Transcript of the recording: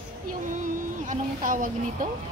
Yung anong tawag nito?